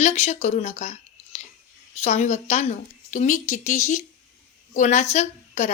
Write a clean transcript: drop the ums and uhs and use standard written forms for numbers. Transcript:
दुर्लक्ष करू नका. स्वामी भक्तांनो, तुम्ही कितीही कोणाचं करा.